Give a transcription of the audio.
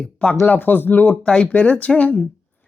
পাগলা ফজলুর তাই পেরেছেন?